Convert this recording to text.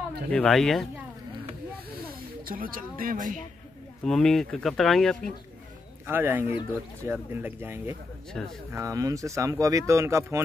ये भाई है। चलो चलते हैं भाई। तो मम्मी कब तक आएंगी आपकी? आ जाएंगे, 2-4 दिन लग जाएंगे। अच्छा। हाँ, हम उनसे शाम को, अभी तो उनका फोन।